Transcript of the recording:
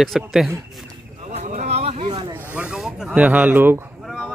देख सकते हैं यहाँ लोग।